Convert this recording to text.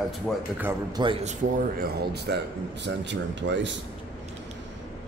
That's what the cover plate is for. It holds that sensor in place.